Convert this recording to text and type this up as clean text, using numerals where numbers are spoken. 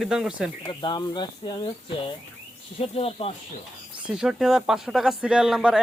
নির্ধারণ করছেন? এটার দাম রাখছি আমি হচ্ছে 66,500। 66,500 টাকা, সিরিয়াল নাম্বার।